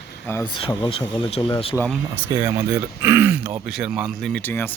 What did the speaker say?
আজ সকাল সকালে চলে আসলাম। আজকে আমাদের অফিসের মান্থলি মিটিং আছে।